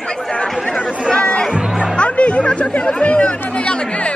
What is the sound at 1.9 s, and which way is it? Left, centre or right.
Chatter, left.